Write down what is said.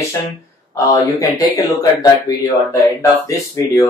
You can take a look at that video at the end of this video.